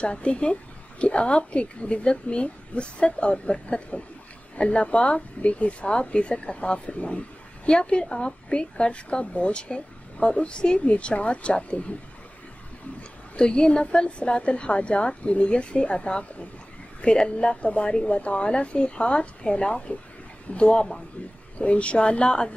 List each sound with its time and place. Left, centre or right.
0.0 s a woman's voice: left
13.4 s a woman's voice: left